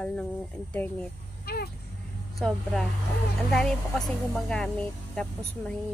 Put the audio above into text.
Ng internet. Sobra. Ang dami po kasi gumagamit. Tapos